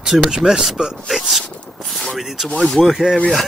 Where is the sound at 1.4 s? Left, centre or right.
Centre.